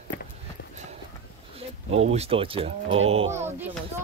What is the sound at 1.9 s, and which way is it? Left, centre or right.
Speech, right.